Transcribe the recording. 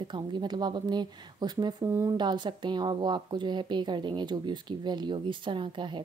दिखाऊंगी। मतलब आप अपने उसमें फ़ोन डाल सकते हैं और वो आपको जो है पे कर देंगे जो भी उसकी वैल्यू होगी, इस तरह का है।